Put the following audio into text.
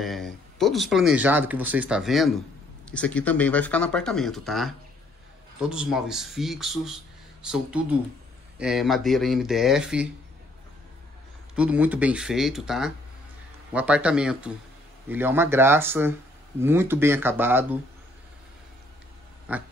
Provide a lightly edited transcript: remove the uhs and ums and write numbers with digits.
Todos os planejados que você está vendo, isso aqui também vai ficar no apartamento, tá? Todos os móveis fixos, são tudo madeira MDF, tudo muito bem feito, tá? O apartamento, ele é uma graça, muito bem acabado.